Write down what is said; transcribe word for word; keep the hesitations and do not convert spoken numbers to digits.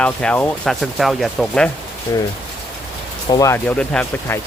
แถวฉะเชิงเทราอย่าตกนะเออ เพราะว่าเดี๋ยวเดินทางไปถ่าย